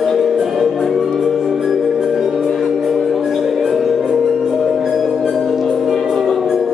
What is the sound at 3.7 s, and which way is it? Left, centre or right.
Music, centre.